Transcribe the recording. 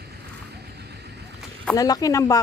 Lalaki ng baka.